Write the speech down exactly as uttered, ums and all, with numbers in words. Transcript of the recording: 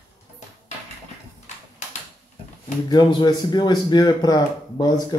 Ligamos o U S B. O U S B é para basicamente